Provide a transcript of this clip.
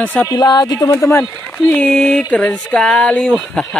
Sapi lagi teman-teman. Wih, keren sekali.